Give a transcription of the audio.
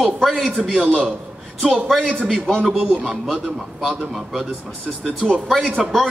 Afraid to be in love. Too afraid to be vulnerable with my mother, my father, my brothers, my sister. Too afraid to burn.